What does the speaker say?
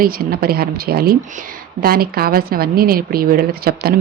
ఈ చిన్న పరిహారం చేయాలి. దానికి కావాల్సినవన్నీ నేను ఇప్పుడు ఈ వీడియోలో చెప్తాను.